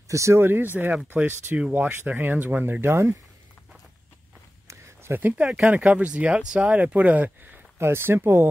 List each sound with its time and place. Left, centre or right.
0.1 s speech: right
0.4 s speech: right
5.4 s speech: centre
7.8 s speech: right